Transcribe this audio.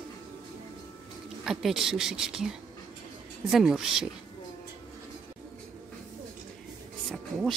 Опять шишечки. Замерзшие. Сапожки.